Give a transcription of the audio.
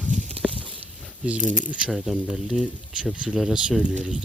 Biz bunu 3 aydan belli çöpçülere söylüyoruz.